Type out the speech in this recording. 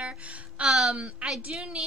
I do need